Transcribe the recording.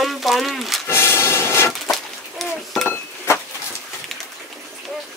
Bum.